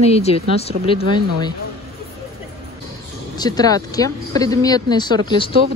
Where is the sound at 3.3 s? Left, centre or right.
Centre.